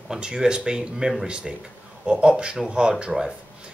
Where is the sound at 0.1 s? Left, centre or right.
Centre.